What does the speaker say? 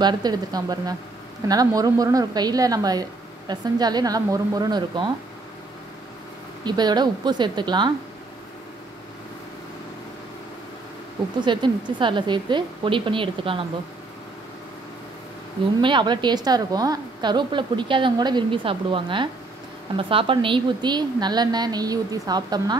வறுத்து எடுத்துருக்கான் பாருங்கள். நல்லா மொறு மொறுன்னு இருக்கும். கையில் நம்ம பிசைஞ்சாலே நல்லா மொறு மொறுன்னு இருக்கும். இப்போ இதோட உப்பு சேர்த்துக்கலாம். உப்பு சேர்த்து மிக்சி சாரில் சேர்த்து பொடி பண்ணி எடுத்துக்கலாம் நம்ம. இது உண்மையிலே அவ்வளோ டேஸ்ட்டாக இருக்கும். கருவேப்பிலை பிடிக்காதவங்க கூட விரும்பி சாப்பிடுவாங்க. நம்ம சாப்பாடு நெய் ஊற்றி, நல்லெண்ணெய் நெய் ஊற்றி சாப்பிட்டோம்னா.